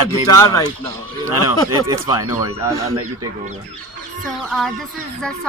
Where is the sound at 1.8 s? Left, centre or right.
Centre.